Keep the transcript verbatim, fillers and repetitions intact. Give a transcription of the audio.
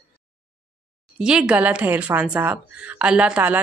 ये गलत है इरफान साहब। अल्लाह ताला।